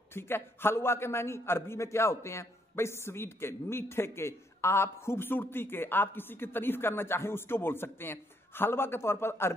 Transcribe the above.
ठीक है। हलवा के मानी अरबी में क्या होते हैं भाई? स्वीट के, मीठे के, आप खूबसूरती के, आप किसी की तारीफ करना चाहें उसको बोल सकते हैं। हलवा के तौर पर।